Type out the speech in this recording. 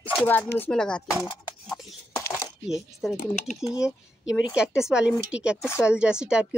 उसके बाद मैं उसमें लगाती हूँ। ये इस तरह की मिट्टी थी, ये मेरी कैक्टस वाली मिट्टी, कैक्टस सॉइल जैसी टाइप की।